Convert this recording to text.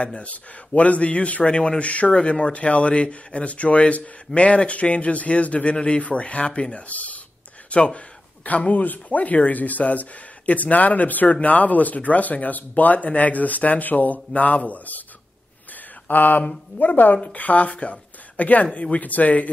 Madness. What is the use for anyone who's sure of immortality and its joys? Man exchanges his divinity for happiness. So Camus' point here is, he says, it's not an absurd novelist addressing us, but an existential novelist. What about Kafka? Again, we could say,